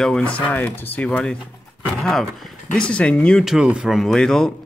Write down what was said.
Go inside to see what it have. This is a new tool from Lidl.